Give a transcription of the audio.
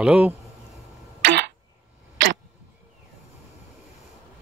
Hello?